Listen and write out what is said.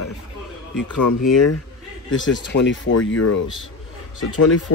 You come here, this is 24 euros. So 24.